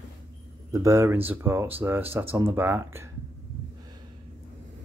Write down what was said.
The bearing supports there sat on the back.